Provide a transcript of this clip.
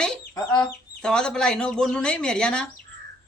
હા. તમારે તો પેલા એનો બોરનું નહીં, મેરિયાના.